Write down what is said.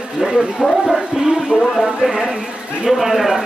लेकिन कौन सा टीम गोल डालते हैं ये मायने।